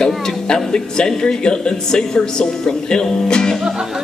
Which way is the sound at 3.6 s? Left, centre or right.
Centre.